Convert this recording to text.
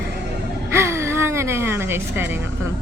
അങ്ങനെയാണ് ഗൈസ് കാര്യങ്ങൾ. അപ്പോൾ നമുക്ക്.